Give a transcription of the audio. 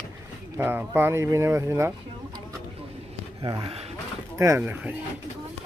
हाँ, पानी पीने वास्ते जनाब। हाँ, एह् दिक्खो जी।